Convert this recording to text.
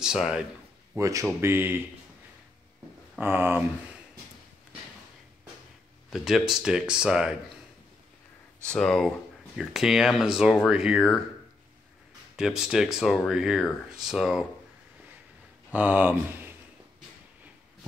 Side, which will be the dipstick side. So your cam is over here, dipstick's over here. So